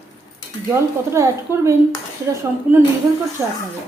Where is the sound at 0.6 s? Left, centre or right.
Centre.